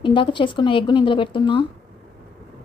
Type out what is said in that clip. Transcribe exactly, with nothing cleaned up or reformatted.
ఇందాక చేసుకున్న ఎగ్గుని ఇందులో పెడుతున్నా.